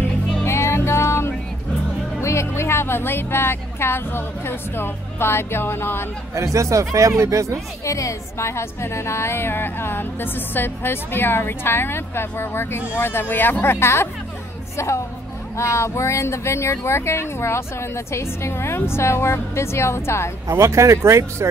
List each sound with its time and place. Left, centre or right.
0.4 s music: left
2.1 s speech: left
6.3 s speech: right
7.8 s a woman's voice: left
20.4 s speech: right